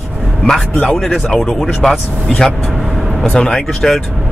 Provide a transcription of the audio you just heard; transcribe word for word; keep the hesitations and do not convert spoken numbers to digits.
Macht Laune das Auto, ohne Spaß. Ich habe, was haben wir eingestellt?